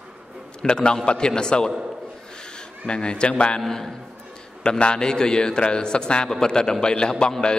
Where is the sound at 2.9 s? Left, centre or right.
Left.